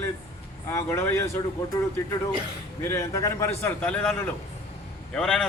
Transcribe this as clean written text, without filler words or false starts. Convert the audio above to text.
గొడవ చేసుడు, కొట్టుడు, తిట్టుడు మీరు ఎంతకని భరిస్తారు తల్లిదండ్రులు? ఎవరైనా.